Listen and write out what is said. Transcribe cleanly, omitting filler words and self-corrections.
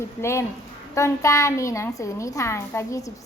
เล่ม ต้นกล้ามีหนังสือนิทานก็